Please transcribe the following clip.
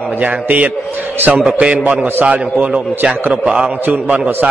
ម្យ៉ាងទៀត សូមប្រគេនបុណ្យកុសលចំពោះលោកម្ចាស់គ្រប់ព្រះអង្គ ជូនបុណ្យកុសល។